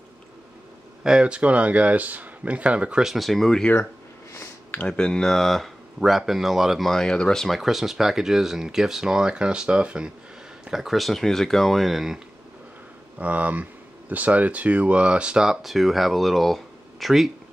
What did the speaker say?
Hey, what's going on, guys? I'm in kind of a Christmassy mood here. I've been wrapping a lot of my the rest of my Christmas packages and gifts and all that kind of stuff, and got Christmas music going, and decided to stop to have a little treat.